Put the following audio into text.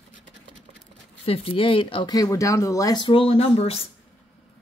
58. Okay, we're down to the last roll of numbers.